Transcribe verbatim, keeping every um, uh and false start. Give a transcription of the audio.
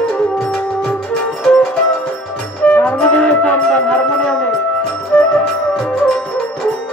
হারমোনিয়ামে sound দেন, হারমোনিয়ামে।